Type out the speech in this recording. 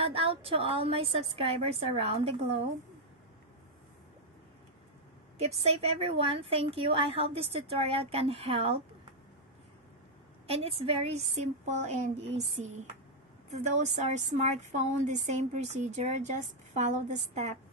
Shout out to all my subscribers around the globe. Keep safe everyone. Thank you. I hope this tutorial can help. And it's very simple and easy. To those are smartphone, the same procedure, just follow the step.